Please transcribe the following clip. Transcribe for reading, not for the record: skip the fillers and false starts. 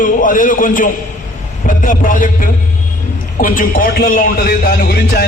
అదేదో కొంచెం పెద్ద ప్రాజెక్టు, కొంచెం కోట్లల్లో ఉంటుంది, దాని గురించి ఆయన.